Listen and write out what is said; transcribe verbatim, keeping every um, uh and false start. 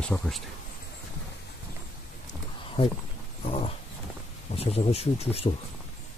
探して。はい。ああ、笹が集中しとる。